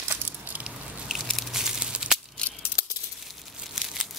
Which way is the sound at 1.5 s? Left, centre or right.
Centre.